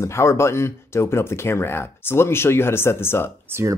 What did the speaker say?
The power button to open up the camera app. So let me show you how to set this up. So you're gonna